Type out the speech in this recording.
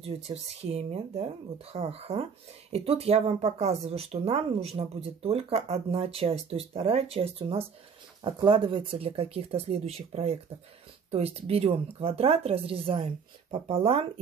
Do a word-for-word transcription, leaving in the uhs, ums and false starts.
Идете в схеме, да, вот ха-ха. И тут я вам показываю, что нам нужна будет только одна часть. То есть вторая часть у нас откладывается для каких-то следующих проектов. То есть берем квадрат, разрезаем пополам.